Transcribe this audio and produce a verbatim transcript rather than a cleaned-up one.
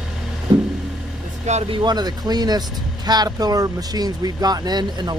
It's gotta be one of the cleanest Caterpillar machines we've gotten in in a